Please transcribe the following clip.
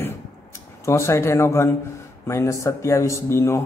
64 એનો ઘન માઇનસ 27 બીનો.